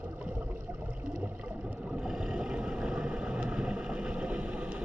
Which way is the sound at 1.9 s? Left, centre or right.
Centre.